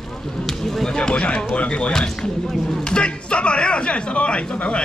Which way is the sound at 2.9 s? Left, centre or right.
Left.